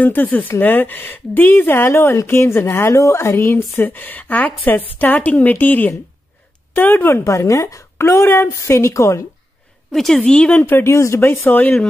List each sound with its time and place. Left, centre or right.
0.0 s a woman's voice: left
1.9 s a woman's voice: left
7.1 s speech: left
7.6 s a woman's voice: left
10.1 s speech: centre
10.5 s a woman's voice: left
10.8 s speech: left
11.1 s speech: left